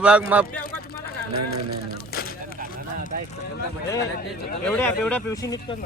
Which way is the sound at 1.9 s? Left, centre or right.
Left.